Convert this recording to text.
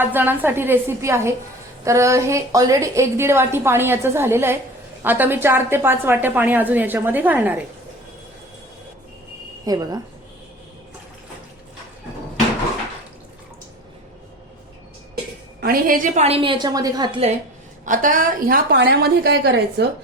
5 जणांसाठी रेसिपी आहे. तर हे ऑलरेडी 1-1.5 वाटी पाणी याचं झालेलं आहे. आता मी 4 ते 5 वाट्या पाणी अजून याच्यामध्ये घालणार आहे. हे बघा, आणि हे जे पाणी मी याच्यामध्ये घातलंय, आता ह्या पाण्यामध्ये काय करायचं?